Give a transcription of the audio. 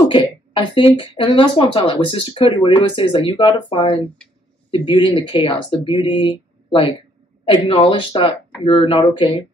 Okay, I think, and then that's what I'm talking about. With Sister Cody, what he always says is like, you got to find the beauty in the chaos, the beauty, like, acknowledge that you're not okay.